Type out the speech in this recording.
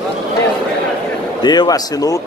Deu a sinuca.